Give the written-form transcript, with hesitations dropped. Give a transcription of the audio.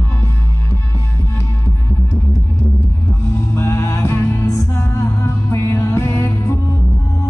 Kembangan sepeleku.